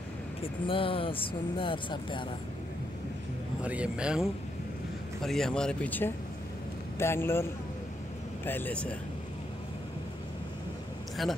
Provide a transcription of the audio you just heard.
कितना सुंदर सा प्यारा। और ये मैं हूँ और ये हमारे पीछे बैंगलोर पैलेस है, है ना।